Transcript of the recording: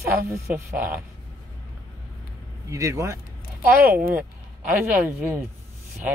Happened so fast? You did what? I thought it was.